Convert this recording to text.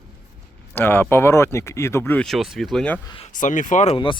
Поворотник і дублююче освітлення. Самі фари у нас.